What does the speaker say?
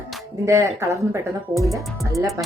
ഇതിന്റെ കളറൊന്നും പെട്ടെന്ന് പോവില്ല. നല്ല.